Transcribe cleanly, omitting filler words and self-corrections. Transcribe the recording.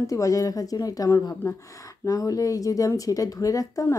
বজায় রাখার জন্য এটা আমার ভাবনা। না হলে এই যদি আমি সেটা ধরে রাখতাম না।